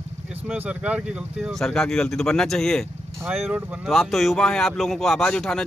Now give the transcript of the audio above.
इसमें सरकार की गलती है। सरकार की गलती तो बनना चाहिए। हाँ, ये रोड बनना। तो आप तो युवा हैं, आप लोगों को आवाज़ उठाना।